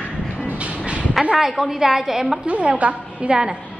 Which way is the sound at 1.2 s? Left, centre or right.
Centre.